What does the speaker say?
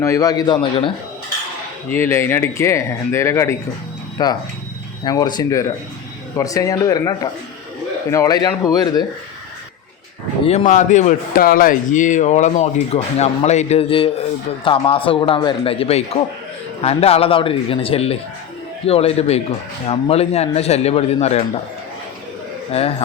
ഒഴിവാക്കി തന്നിക്കണ്. ഈ ലൈൻ അടിക്കേ എന്തെങ്കിലുമൊക്കെ അടിക്കും കേട്ടാ. ഞാൻ കുറച്ച് കഴിഞ്ഞിട്ട് വരാം. കുറച്ച് കഴിഞ്ഞാണ്ട് വരണം കേട്ടാ. പിന്നെ ഓളായിട്ടാണ് പോവരുത്. ഈ മാതി വിട്ടാളെ ഈ ഓളെ നോക്കിക്കോ. നമ്മളായിട്ട് തമാശ കൂടാൻ വരണ്ട. ഇജ്ജ് പൊയ്ക്കോ. എന്റെ ആളത് അവിടെ ഇരിക്കണ്, ചെല്ല്. ഈ ഓളായിട്ട് പൊയ്ക്കോ. നമ്മൾ ഇനി എന്നെ ശല്യപ്പെടുത്തിയെന്ന് അറിയണ്ട.